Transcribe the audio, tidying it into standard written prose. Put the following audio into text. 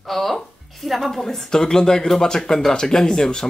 O, chwila, mam pomysł. To wygląda jak robaczek pędraczek, ja nic nie ruszam.